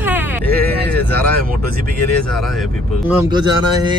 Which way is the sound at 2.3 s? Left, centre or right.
Centre.